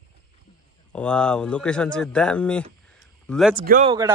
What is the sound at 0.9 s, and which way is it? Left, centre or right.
A man's voice, centre.